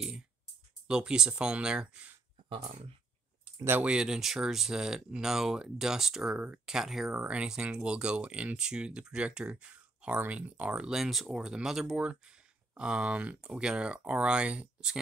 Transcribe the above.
Little piece of foam there. That way it ensures that no dust or cat hair or anything will go into the projector, harming our lens or the motherboard. We got a RI